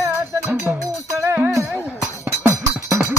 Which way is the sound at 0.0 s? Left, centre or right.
Right.